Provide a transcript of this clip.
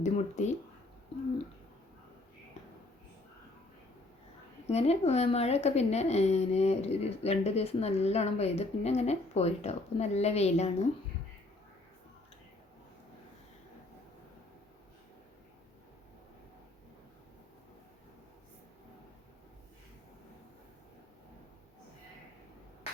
ബുദ്ധിമുട്ടി. അങ്ങനെ മഴയൊക്കെ പിന്നെ ഒരു 2 ദിവസം നല്ലോണം പെയ്ത് പിന്നെ അങ്ങനെ പോയിട്ടോ. അപ്പോൾ നല്ല വെയിലാണ്.